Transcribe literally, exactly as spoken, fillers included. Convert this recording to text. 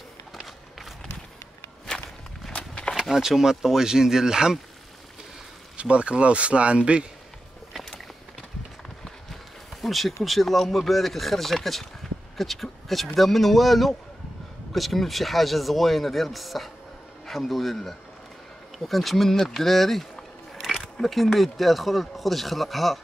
هانتوما الطويجين ديال اللحم تبارك الله والصلاة على النبي، كلشي كلشي اللهم بارك. الخرجه كت كت كتبدا من والو وكتكمل بشي حاجة زوينة ديال بصح، الحمد لله. وكنتمنى الدراري ما كاين ما يدار، خرج خلقها.